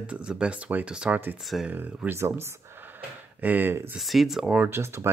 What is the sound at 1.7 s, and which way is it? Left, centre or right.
Speech, right.